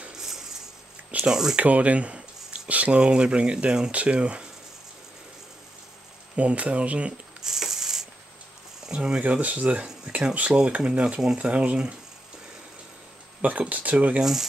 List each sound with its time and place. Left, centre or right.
0.1 s a sound: centre
1.3 s speech: centre
1.6 s a sound: right
2.7 s speech: right
3.9 s speech: right
6.3 s speech: right
7.4 s a sound: centre
8.8 s speech: centre
9.2 s speech: right
13.4 s speech: right